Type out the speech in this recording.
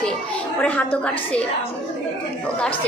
পরে হাতও কাটছে, ও কাটছে।